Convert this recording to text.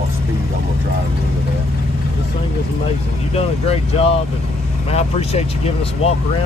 Speed I'm gonna try and run it at. This thing is amazing. You've done a great job, and man, I appreciate you giving us a walk around.